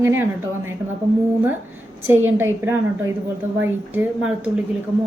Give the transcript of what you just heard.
അങ്ങനെയാണ് കേട്ടോ വന്നേക്കുന്നത്. അപ്പോൾ 3 ചെയിൻ ടൈപ്പിലാണ് കേട്ടോ ഇതുപോലത്തെ വൈറ്റ് മഴത്തുള്ളികളൊക്കെ.